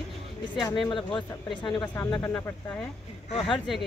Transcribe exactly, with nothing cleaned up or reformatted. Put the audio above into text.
इससे हमें मतलब बहुत परेशानियों का सामना करना पड़ता है और हर जगह।